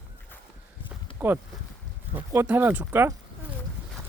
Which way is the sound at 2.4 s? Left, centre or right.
Right.